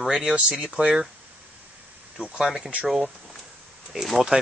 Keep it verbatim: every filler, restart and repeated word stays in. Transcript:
Radio, C D player, dual climate control, a multi